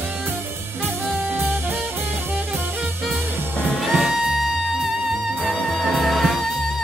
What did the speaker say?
(no speech)